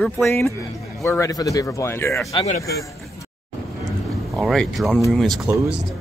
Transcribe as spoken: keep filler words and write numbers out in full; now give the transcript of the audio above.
Plane. We're ready for the beaver plane. Yes. I'm gonna poop. All right, drum room is closed.